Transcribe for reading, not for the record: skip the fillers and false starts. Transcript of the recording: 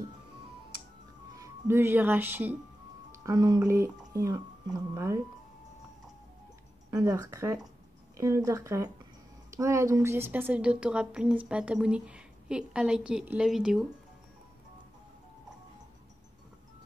Deux Jirachi, un anglais et un normal, un Darkrai et un autre Darkrai. Voilà, donc j'espère que cette vidéo t'aura plu, n'hésite pas à t'abonner et à liker la vidéo.